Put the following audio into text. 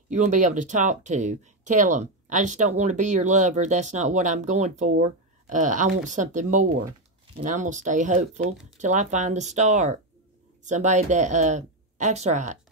You're going to be able to talk to. Tell them, I just don't want to be your lover. That's not what I'm going for. I want something more. And I'm going to stay hopeful till I find the star. Somebody that acts right.